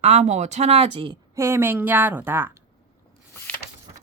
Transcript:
암호 천하지 회맹야로다.